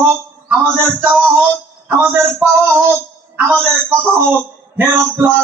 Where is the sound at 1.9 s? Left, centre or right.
Right.